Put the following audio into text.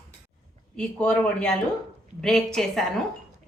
ఈ కూర వడియాలు బ్రేక్ చేశాను.